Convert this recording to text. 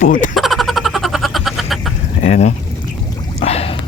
Puta. Ayan oh.